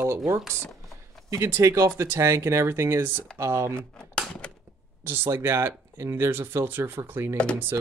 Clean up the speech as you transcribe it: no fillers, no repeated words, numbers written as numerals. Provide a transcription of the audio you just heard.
It works. You can take off the tank and everything is just like that. And there's a filter for cleaning and so